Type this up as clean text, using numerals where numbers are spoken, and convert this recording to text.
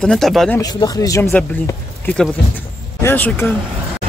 نتعب عليهم باش في الآخر يجوا مزبلين كيكا بالضبط. يا شكرا.